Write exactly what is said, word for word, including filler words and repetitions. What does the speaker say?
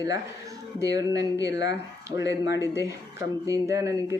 ಇಲ್ಲ. ದೇವ್ರು ನನಗೆಲ್ಲ ಒಳ್ಳೇದು ಮಾಡಿದೆ. ಕಂಪ್ನಿಯಿಂದ ನನಗೆ.